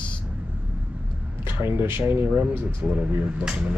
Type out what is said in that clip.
Kind of shiny rims. It's a little weird looking to me.